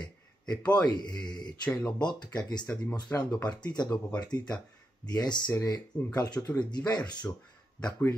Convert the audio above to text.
E poi c'è Lobotka che sta dimostrando partita dopo partita di essere un calciatore diverso da